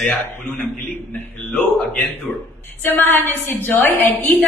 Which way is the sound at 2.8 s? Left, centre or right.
Left.